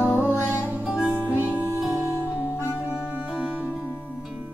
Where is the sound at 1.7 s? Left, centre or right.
Right.